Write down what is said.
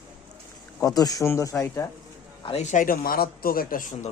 কত সুন্দর শাড়িটা। আর এই শাড়িটা মারাত্মক একটা সুন্দর।